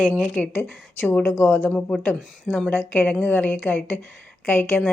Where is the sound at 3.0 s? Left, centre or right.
Left.